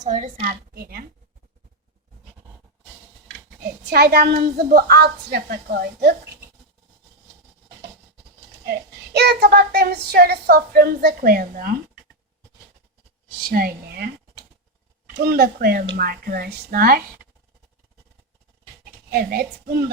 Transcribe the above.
Sonra sabitlerim. Evet, çaydanlığımızı bu alt rafa koyduk. Evet. Ya da tabaklarımızı şöyle soframıza koyalım. Şöyle. Bunu da koyalım arkadaşlar. Evet, bunu da.